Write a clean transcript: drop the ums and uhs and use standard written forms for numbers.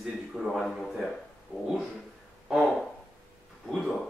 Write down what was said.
Du colorant alimentaire rouge en poudre.